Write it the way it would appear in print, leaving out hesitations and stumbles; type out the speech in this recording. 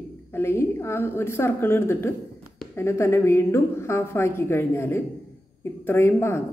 അല്ലെങ്കിൽ ആ ഒരു സർക്കിൾ എടുത്തിട്ട് അതിനെ തന്നെ വീണ്ടും ഹാഫാക്കി കഴിഞ്ഞാൽ ഇത്രയും ഭാഗം.